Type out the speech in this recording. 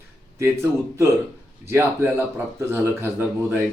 त्याचं उत्तर जे आपल्याला प्राप्त झालं खासदार महोदय.